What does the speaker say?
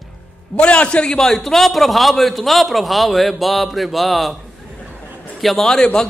बड़े आश्चर्य की बात, इतना प्रभाव है, इतना प्रभाव है, बाप रे बाप, कि हमारे भक्त।